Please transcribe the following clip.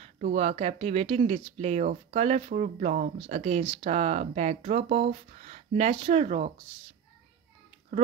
To a captivating display of colorful blooms against a backdrop of natural rocks.